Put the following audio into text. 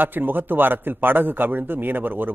ஆற்றின் முகத்துவாரத்தில் படகு கவிழ்ந்து மீனவர் ஒருவர்.